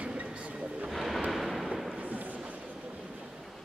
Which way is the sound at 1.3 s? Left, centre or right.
Centre.